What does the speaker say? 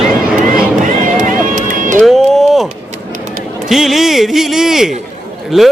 โอ้ ที่ลี่ที่ลี่